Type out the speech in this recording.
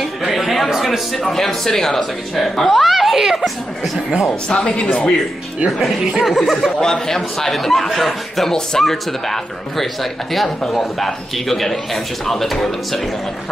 Okay, Ham's going to sit on Ham's sitting on us like a chair. Why? No. Stop making this weird. You're making it weird. We'll have Ham hide in the bathroom, then we'll send her to the bathroom. Grace, like, I think I left my wallet in the bathroom. Can you go get it? Ham's just on the toilet sitting there like,